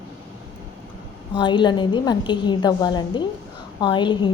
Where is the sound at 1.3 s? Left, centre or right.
Centre.